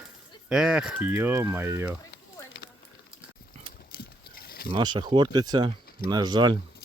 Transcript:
Ех, йо-майо. Наша Хортиця, на жаль,